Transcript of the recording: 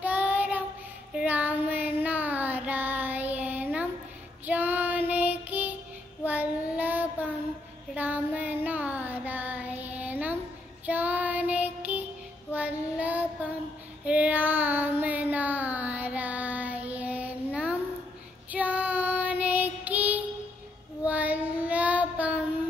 Ramanarayanam Janaki Vallabham Ramanarayanam Janaki Vallabham Ramanarayanam Janaki Vallabham.